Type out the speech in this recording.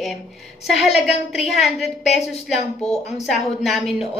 Sa halagang 300 pesos lang po ang sahod namin noon.